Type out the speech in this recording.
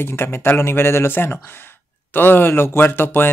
Y incrementar los niveles del océano. Todos los huertos pueden